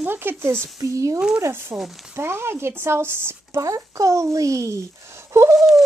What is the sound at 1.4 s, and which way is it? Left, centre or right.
A child's voice, right.